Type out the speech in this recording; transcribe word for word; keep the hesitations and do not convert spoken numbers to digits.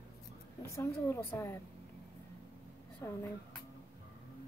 The song's a little sad sounding.